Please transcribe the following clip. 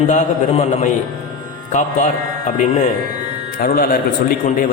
பெருமான் நம்மை காப்பார் அப்படின்னு அருளாளர்கள் சொல்லிக்கொண்டே.